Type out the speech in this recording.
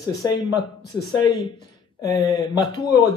Se sei maturo.